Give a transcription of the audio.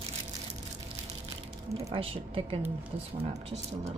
I wonder if I should thicken this one up just a little.